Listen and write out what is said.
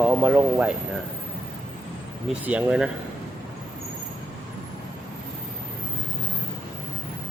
เอามาลงไว้นะ มีเสียงเลยนะ